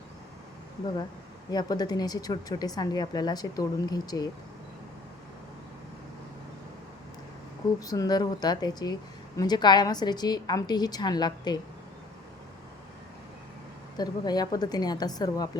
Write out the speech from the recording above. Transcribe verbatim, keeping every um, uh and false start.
बघा, या पद्धतीने असे छोटे छोटे सांडगे आपल्याला असे तोडून घ्यायचे आहेत. खूप सुंदर होतात त्याची, म्हणजे काळ्या मसाल्याची आमटीही छान लागते. तर बघा, या पद्धतीने आता सर्व आपल्या.